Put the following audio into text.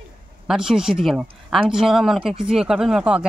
মাটি শুয়ে শুতে গেল। আমি তো সেরকম মনে করি কিছু ইয়ে করবেন, মনে করো।